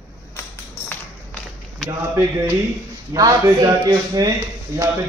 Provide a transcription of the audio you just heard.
यहाँ पे गई, यहाँ पे जाके उसने यहाँ पे।